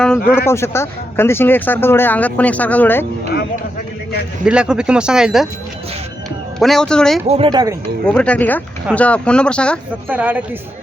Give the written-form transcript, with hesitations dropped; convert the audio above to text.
जोड पाहू शकता. कंदी शिंग एकसारखा जोड आहे, अंगात पण एकसारखा जोड आहे. 1.5 लाख रुपये किंमत सांगायला. तर कोण्या गावचा जोड आहे? बोबडे टाकळी. बोबडे टाकली का? तुमचा फोन नंबर सांगा. 7038.